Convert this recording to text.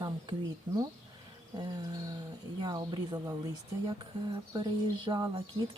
Там квітну. Я обрізала листя, як переїжджала, квітки.